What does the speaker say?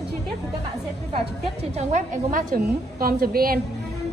Chi tiết thì các bạn sẽ vào trực tiếp trên trang web ecomart.com.vn.